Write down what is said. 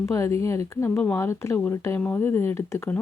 அதிகம் இருக்குது. நம்ம வாரத்தில் ஒரு டைமாவது இதை எடுத்துக்கணும்.